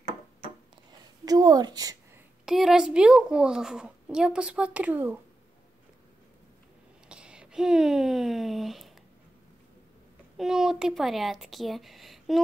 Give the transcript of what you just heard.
Джордж, ты разбил голову? Я посмотрю. Ну, ты в порядке. Ну.